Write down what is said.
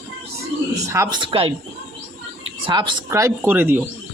Subscribe করে দিও।